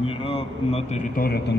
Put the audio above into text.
На територията.